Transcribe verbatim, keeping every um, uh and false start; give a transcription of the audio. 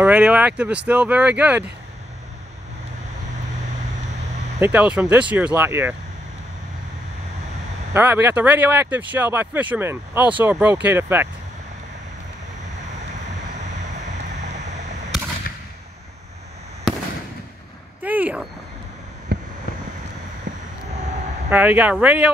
Radioactive is still very good. I think that was from this year's lot year. All right, we got the radioactive shell by Fisherman, also a brocade effect. Damn. All right, we got radio.